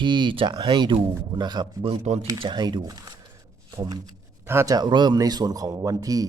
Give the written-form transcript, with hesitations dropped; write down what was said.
ที่จะให้ดูนะครับ เบื้องต้นที่จะให้ดู ผมถ้าจะเริ่มในส่วนของวันที่